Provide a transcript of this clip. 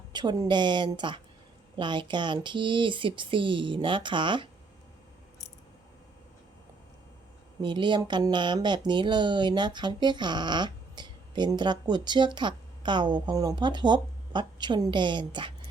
ชนแดนจ้ะ รายการที่ 14 นะคะ มีเลี่ยมกันน้ำแบบนี้เลยนะคะพี่ขา เป็นตะกรุดเชือกถักเก่าของหลวงพ่อทบวัดชนแดนจ้ะ